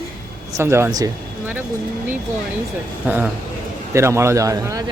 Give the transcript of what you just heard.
સમજાવવાનું છે. મારે બુંદની પોણી છે. હા, તે રમાડો જવાનું.